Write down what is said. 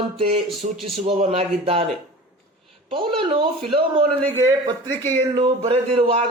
ಸೂಚಿಸುವವನಾಗಿದ್ದಾನೆ. ಪೌಲನು ಫಿಲೆಮೋನನಿಗೆ ಪತ್ರಿಕೆಯನ್ನು ಬರೆದಿರುವಾಗ.